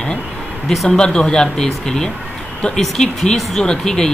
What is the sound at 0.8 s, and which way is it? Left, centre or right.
Speech, centre.